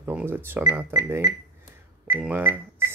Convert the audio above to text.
Vamos adicionar também uma